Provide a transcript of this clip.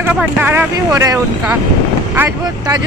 का भंडारा भी हो रहा है उनका। आज वो।